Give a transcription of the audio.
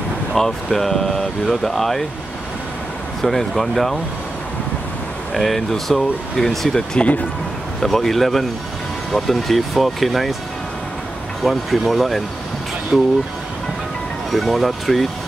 Of the below the eye, swelling has gone down, and also you can see the teeth. About 11 rotten teeth, 4 canines, 1 premolar and 2 premolar, 3.